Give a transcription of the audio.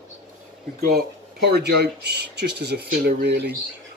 We've got porridge oats, just as a filler really.